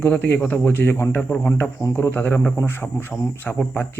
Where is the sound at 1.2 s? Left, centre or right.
Centre.